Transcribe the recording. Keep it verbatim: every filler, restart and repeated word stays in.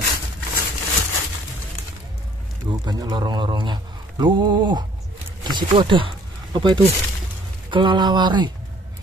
Loh, banyak lorong-lorongnya. Loh, di situ ada apa itu? Kelelawar.